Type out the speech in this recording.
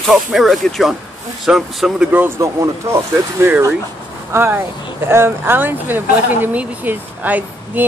Talk, Mary, I'll get you on. Some of the girls don't want to talk. That's Mary. All right. Alan's been a blessing to me because I being